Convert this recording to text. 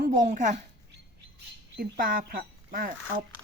วงค่ะ กินปลาผักมาเอา